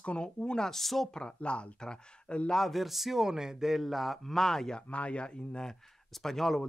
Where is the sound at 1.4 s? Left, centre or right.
Left.